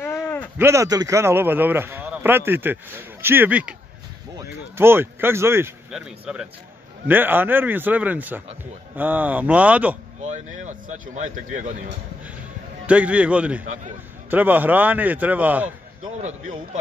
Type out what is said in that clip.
Gledate li kanal Oba dobra? Pratite. Čiji je bik? Moj. Tvoj. Kako se zoveš? Nermin Srebrenica. Ne, a Nermin Srebrenica? Tako je. A, mlado. Pa je Nemac, sad će u maju tek 2 godine imati. Tek 2 godine. Tako je. Treba hrane, treba... Dobro, bio.